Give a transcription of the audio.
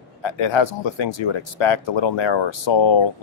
It has all the things you would expect, a little narrower sole, a